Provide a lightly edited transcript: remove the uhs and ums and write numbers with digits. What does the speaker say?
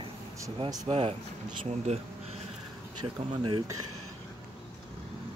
So that's that. I just wanted to check on my nuke.